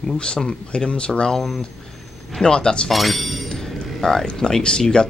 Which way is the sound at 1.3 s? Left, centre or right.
Centre.